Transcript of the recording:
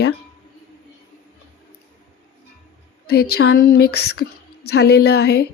हे छान मिक्स झालेलं आहे.